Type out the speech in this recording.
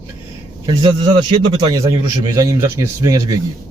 Chciałem ci zadać jedno pytanie, zanim ruszymy, zanim zaczniesz zmieniać biegi.